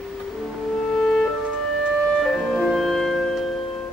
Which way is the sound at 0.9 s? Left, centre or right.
Centre.